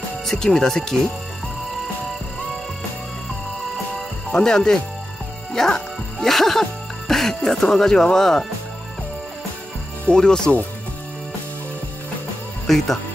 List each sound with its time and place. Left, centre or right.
0.3 s speech: centre
4.3 s speech: centre
10.0 s speech: centre
12.6 s speech: centre